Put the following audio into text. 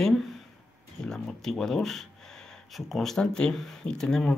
El amortiguador, su constante, y tenemos